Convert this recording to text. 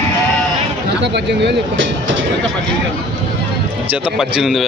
జత 18,000 చెప్తాను. జత 18,000.